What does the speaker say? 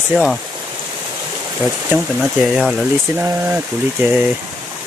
Xíu rồi trong tụi nó chơi họ là li xin nó của li chơi.